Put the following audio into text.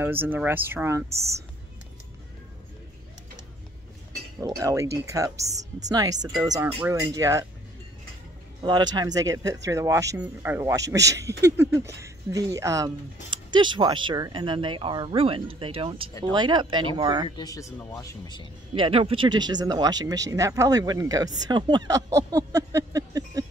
Those in the restaurants. Little LED cups. It's nice that those aren't ruined yet. A lot of times they get put through the washing machine, the dishwasher, and then they are ruined. They don't light up anymore. Don't put your dishes in the washing machine. Yeah, don't put your dishes in the washing machine. That probably wouldn't go so well.